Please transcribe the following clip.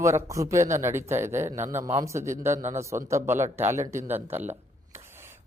ಕೃಪೆಯಿಂದ ನಡೀತಾ ಇದೆ. ನನ್ನ ಮಾಂಸದಿಂದ, ನನ್ನ ಸ್ವಂತ ಬಲ, ಟ್ಯಾಲೆಂಟಿಂದ ಅಂತಲ್ಲ.